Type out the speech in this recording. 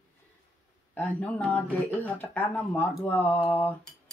Nó nó thì ư họ tất cả nó mỏ đùa.